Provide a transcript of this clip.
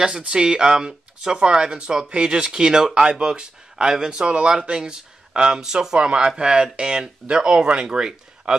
You guys can see, so far I've installed Pages, Keynote, iBooks. I've installed a lot of things so far on my iPad, and they're all running great.